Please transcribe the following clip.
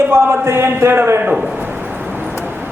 பாவத்தை ஏன் தேட வேண்டும்?